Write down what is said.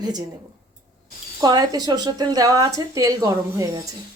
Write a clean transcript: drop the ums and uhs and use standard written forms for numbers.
ভেজে নেব। কড়াইতে সরষের তেল দেওয়া আছে, তেল গরম হয়ে গেছে।